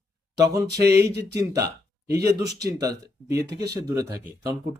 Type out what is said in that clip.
তখন সে এই যে চিন্তা, এই যে দুশ্চিন্তা, বিয়ে থেকে সে দূরে থাকে। তখন।